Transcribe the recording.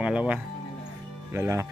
Pangalawa. Lalaki.